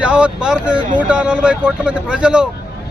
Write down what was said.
యావత్ భారతదేశ 140 కోట్ల మంది ప్రజలు.